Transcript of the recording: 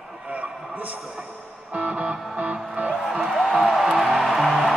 This thing.